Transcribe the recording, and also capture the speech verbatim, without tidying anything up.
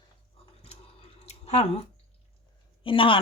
காணும். என்ன?